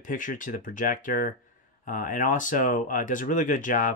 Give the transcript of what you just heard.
Picture to the projector, and also does a really good job.